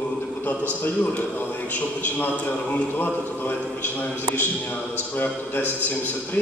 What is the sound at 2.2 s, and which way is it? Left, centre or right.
Speech, left.